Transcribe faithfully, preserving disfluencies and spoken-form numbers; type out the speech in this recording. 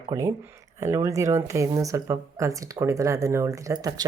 ಮಾಡ್ಕೊಳ್ಳಿ. ಅಲ್ಲಿ ಉಳಿದಿರುವಂಥ ಇನ್ನೂ ಸ್ವಲ್ಪ ಕಲಸಿಟ್ಕೊಂಡಿದ್ದಲ್ಲ, ಅದನ್ನು ಉಳಿದಿರೋ ತಕ್ಷಣ.